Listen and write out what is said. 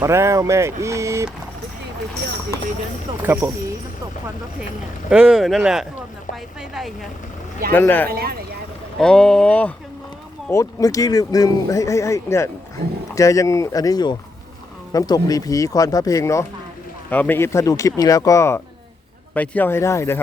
แล้วแม่อีฟ ไปเที่ยวสิไปเดินตก ครับผม ผีน้ำตกคอนพระเพ็งอ่ะ เออ นั่นแหละ ท่วมน่ะไปได้ไง นั่นแหละ อ๋อ โอ้เมื่อกี้ลืมให้เนี่ยแกยังอันนี้อยู่ น้ำตกหลีผีคอนพระเพลงเนาะเอาแม่อีฟถ้าดูคลิปนี้แล้วก็ไปเที่ยวให้ได้นะครับ